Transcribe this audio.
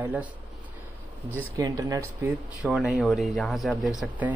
Wireless जिसकी internet speed show नहीं हो रही। यहाँ से आप देख सकते हैं।